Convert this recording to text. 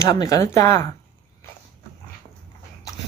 ทำเหมือนกันนะจ้า